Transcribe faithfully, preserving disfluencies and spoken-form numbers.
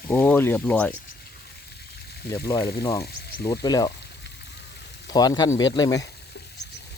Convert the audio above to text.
โอ้เรียบร้อย เรียบร้อยแล้วพี่น้องหลุดไปแล้ว ถอนขั้นเบ็ดเลยไหม